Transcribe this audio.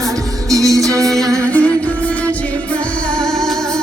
이제야 늘 꺼내지 마.